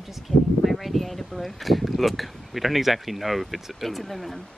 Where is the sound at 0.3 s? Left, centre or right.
Left.